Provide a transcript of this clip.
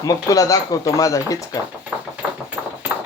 मग तुला दाखवतो माझा हेच का.